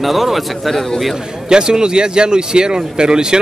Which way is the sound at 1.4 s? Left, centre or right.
Right.